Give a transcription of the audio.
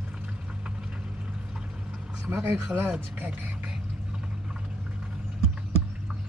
Ze maken een geluid. Kijk, kijk, kijk.